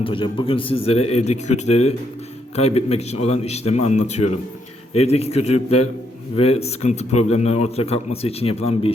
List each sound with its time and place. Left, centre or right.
0.0 s speech: left